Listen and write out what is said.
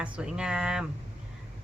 สวยงาม